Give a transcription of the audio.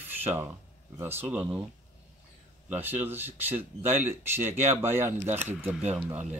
אפשר ואסור לנו להשאיר את זה שכשיגיע הבעיה נדע איך להתגבר עליה.